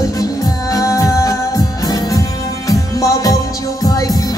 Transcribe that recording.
Mà bóng chiều phai.